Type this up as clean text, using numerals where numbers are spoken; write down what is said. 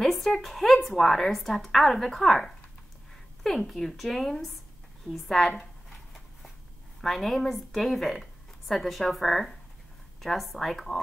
Mr. Kidswater stepped out of the car. "Thank you, James," he said. "My name is David," said the chauffeur, just like all.